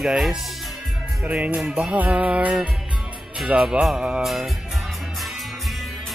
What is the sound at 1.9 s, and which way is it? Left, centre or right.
Music, right.